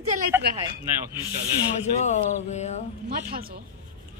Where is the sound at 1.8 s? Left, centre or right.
Left.